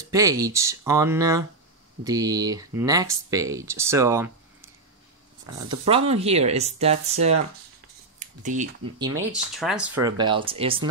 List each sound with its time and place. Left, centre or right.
0.0 s speech: centre
8.2 s a sound: right
8.9 s speech: centre
9.3 s speech: centre
10.0 s speech: centre